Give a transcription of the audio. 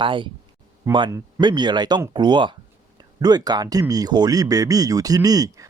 ไป มันไม่มีอะไรต้องกลัว ด้วยการที่มี Holy Baby อยู่ที่นี่